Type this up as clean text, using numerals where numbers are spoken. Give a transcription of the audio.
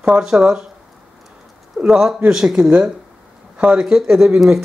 Parçalar rahat bir şekilde hareket edebilmektedir.